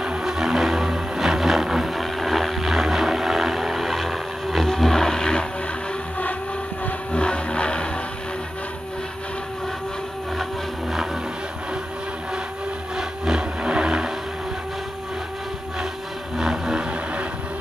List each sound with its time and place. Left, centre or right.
0.0 s vehicle: centre
7.1 s vehicle: left
12.9 s vehicle: centre
16.3 s vehicle: centre